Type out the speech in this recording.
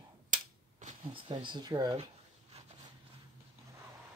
And stay subscribed.